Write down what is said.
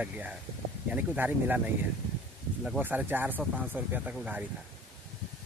लग गया है, यानी कि उधारी मिला नहीं है। लगभग 450-500 रुपया तक उधारी था।